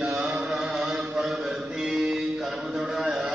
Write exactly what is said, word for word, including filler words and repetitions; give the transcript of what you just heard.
پرورتی کرم دوڑایا۔